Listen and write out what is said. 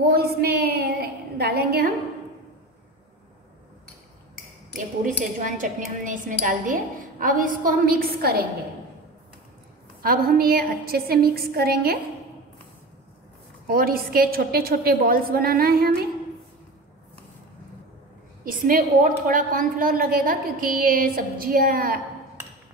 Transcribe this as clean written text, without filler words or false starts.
वो इसमें डालेंगे हम। ये पूरी शेजवान चटनी हमने इसमें डाल दी है। अब इसको हम मिक्स करेंगे। अब हम ये अच्छे से मिक्स करेंगे और इसके छोटे छोटे बॉल्स बनाना है हमें। इसमें और थोड़ा कॉर्नफ्लोर लगेगा क्योंकि ये सब्जियां।